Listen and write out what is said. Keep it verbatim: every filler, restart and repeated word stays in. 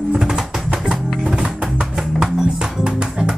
(no speech)